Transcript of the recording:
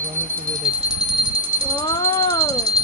আমি পুজো দেখি। ও।